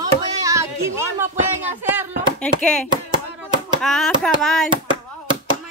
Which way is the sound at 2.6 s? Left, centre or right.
Centre.